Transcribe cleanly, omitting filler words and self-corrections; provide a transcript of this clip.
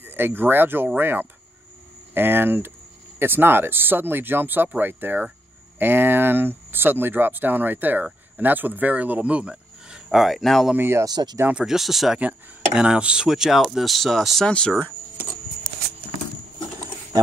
a gradual ramp, and it's not. It suddenly jumps up right there and suddenly drops down right there, and that's with very little movement. All right, now let me set you down for just a second, and I'll switch out this sensor. And